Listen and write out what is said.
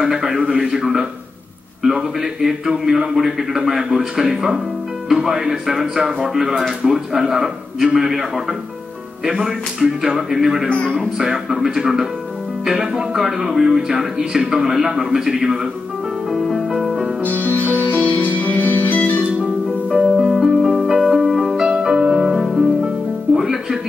തന്റെ കഴിവ് തെളിയിച്ചിട്ടുണ്ട്. ലോകത്തിലെ ഏറ്റവും നീളം കൂടിയ കെട്ടിടമായ ബുർജ് ഖലീഫ, ദുബായിലെ 7 star ഹോട്ടലുകളായ Burj Al Arab, Jumeirah hotel, Emirates twin tower എന്നിവയുടെ രൂപങ്ങളും സയാഫ് നിർമ്മിച്ചിട്ടുണ്ട്. ടെലിഫോൺ കാർഡുകൾ ഉപയോഗിച്ചാണ് ഈ ശില്പങ്ങളെല്ലാം നിർമ്മിച്ചിരിക്കുന്നത്. 1,00,000.